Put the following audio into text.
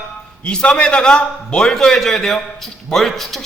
이 sum에다가 뭘 더해줘야 돼요? 뭘 축적.